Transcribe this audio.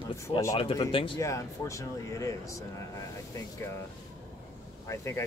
With a lot of different things? Yeah, unfortunately it is. And I think I